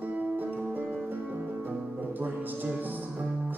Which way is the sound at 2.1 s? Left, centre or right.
Right.